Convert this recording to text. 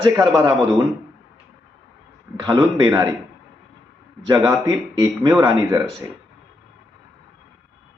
राज्यकारभारामधून घालून देणारी जगातील एकमेव राणी जर असेल.